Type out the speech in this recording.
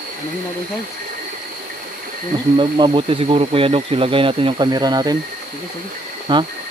Anuhin natin, Sarge. Mas mabuti siguro, Kuya Dox, ilagay natin yung camera natin. Sige, sige. Ha?